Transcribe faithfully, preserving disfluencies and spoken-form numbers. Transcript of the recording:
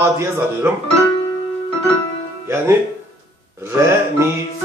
Fa diyez alıyorum. Yani re, mi,